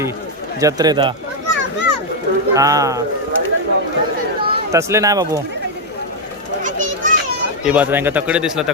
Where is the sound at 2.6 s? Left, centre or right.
Centre.